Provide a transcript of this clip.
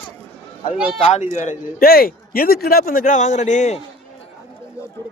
அது ஒரு தாலி, இது வேற இது. டேய், எதுக்குடா இப்ப இந்த கிடா வாங்குற நீ?